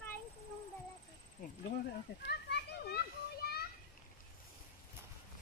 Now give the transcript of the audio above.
Kain ko yung balat. Doon ka na, ate. Ah, pwede nga, kuya!